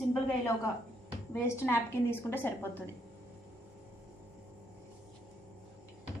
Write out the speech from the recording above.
సింపుల్గా ఇలా ఒక వేస్ట్ నాప్కిన్ తీసుకుంటే సరిపోతుంది.